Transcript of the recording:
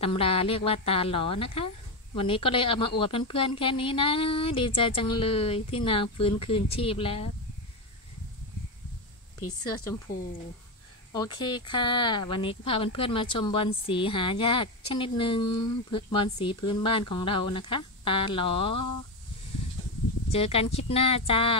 ตำราเรียกว่าตาหลอนะคะ วันนี้ก็เลยเอามาอวดเพื่อนๆแค่นี้นะ ดีใจจังเลยที่นางฟื้นคืนชีพแล้ว ผีเสื้อชมพู โอเคค่ะ วันนี้ก็พาเพื่อนๆมาชมบอนสีหายากชนิดหนึ่งบอนสีพื้นบ้านของเรานะคะ ตาหลอ เจอกันคลิปหน้าจ้า